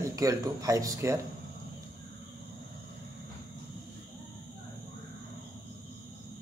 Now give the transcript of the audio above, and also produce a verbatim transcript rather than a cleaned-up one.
Equal to five square.